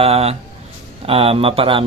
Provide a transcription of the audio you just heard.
maparami.